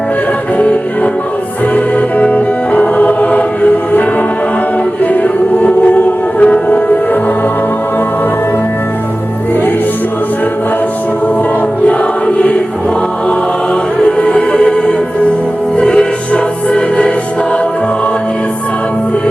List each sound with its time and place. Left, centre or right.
0.5 s music: left
5.0 s music: left
11.9 s choir: left
14.0 s music: left